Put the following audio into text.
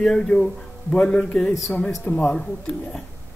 है जो बॉयलर के हिस्सों में इस्तेमाल होती है।